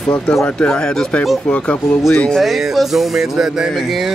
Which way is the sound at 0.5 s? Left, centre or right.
Centre.